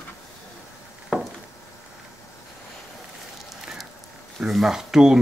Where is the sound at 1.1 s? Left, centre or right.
Centre.